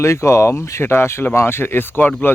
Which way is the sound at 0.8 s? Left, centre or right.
Left.